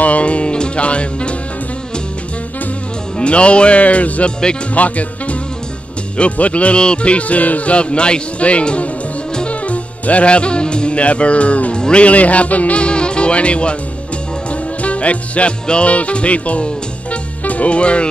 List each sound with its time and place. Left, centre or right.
0.0 s music: left
3.2 s speech: left
9.5 s music: left
11.8 s speech: left
14.5 s music: left
15.6 s speech: left